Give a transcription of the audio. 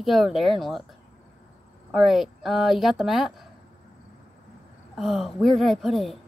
Go over there and look. Alright, you got the map? Oh, where did I put it?